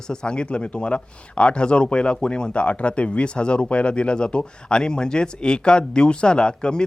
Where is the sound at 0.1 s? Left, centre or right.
Centre.